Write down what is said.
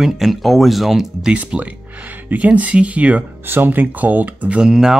And always on display. You can see here something called the Now.